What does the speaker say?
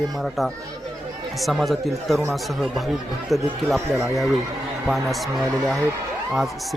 मराठा समाजातील तरुणासह भाविक भक्त देखील आपल्याला यावेळी पाहण्यास मिळालेले आहेत. आज श्री.